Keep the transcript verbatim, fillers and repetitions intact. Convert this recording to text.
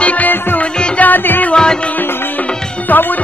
ଟିକେ ଶୁନି ଯା ଦିୱାନୀ ସବୁ।